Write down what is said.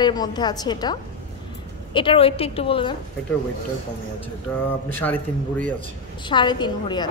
এর মধ্যে আছে এটা। এটার ওয়েটটা একটু বলে দেন। এটার ওয়েটটা কমই আছে, এটা আপনি 3.5 ভরি আছে। 3.5 ভরি।